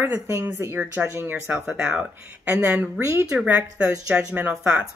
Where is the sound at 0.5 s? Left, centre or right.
Right.